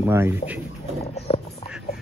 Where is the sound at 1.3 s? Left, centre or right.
Centre.